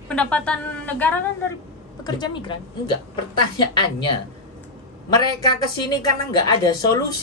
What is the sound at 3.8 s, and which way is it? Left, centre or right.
Speech, centre.